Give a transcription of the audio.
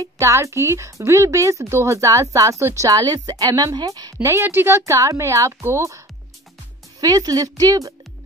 Car की wheel base 2740 mm है। नई अर्टिगा कार में आपको फेस लिफ्टेड।